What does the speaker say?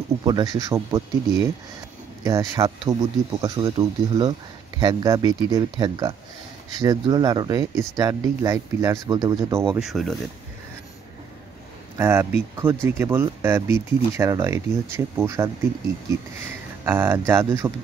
উপন্যাসের সম্পত্তি নিয়ে স্বার্থবুদ্ধি প্রকাশকের উক্তি হলো ঠ্যাঙ্গা বেটি নেবে ঠ্যাঙ্গা। সিরাজউদ্দৌলা নাটকে standing line pillars বলতে বোঝায় নবাবের সৈন্যদের। বৃক্ষ যে কেবল বৃদ্ধির ইশারা নয়, এটি হচ্ছে প্রশান্তির ইঙ্গিত। জাদু।